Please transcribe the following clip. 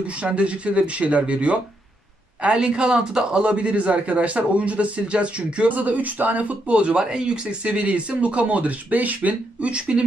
Güçlendiricikte de bir şeyler veriyor. Erling Haaland'ı da alabiliriz arkadaşlar. Oyuncu da sileceğiz çünkü. Burada da 3 tane futbolcu var. En yüksek seviyeli isim Luka Modric. 5000, 3000'imiz.